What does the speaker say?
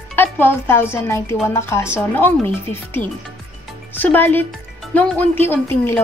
at 12,091 na kaso noong May 15. Subalit, noong unti-unting.